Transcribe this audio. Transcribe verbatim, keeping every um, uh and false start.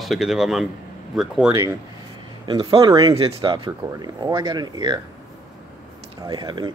Because if I'm recording and the phone rings, it stops recording. Oh, I got an ear. I have an